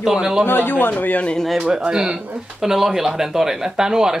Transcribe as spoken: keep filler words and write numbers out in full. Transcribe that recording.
Tonne Lohilahden, No juonut jo, niin ei voi ajaa. Mm, tonne Lohilahden torille. Tää nuori.